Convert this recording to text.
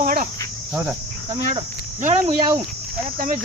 હેડો. હવતા. તમે હેડો. હેડો, હું આવું. અરે તમે.